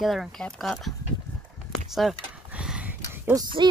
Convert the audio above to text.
Together in CapCut. So you'll see.